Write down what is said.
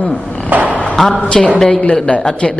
អត់ចេះដេកលើដីអត់ចេះ។